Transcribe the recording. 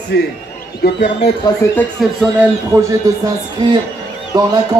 De permettre à cet exceptionnel projet de s'inscrire dans la